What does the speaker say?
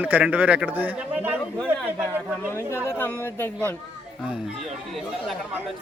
Current wire ఎక్కడిది? ఖమ్మం నుంచి.